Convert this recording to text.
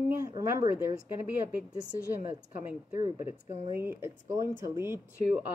Remember, there's going to be a big decision that's coming through, but it's going to lead to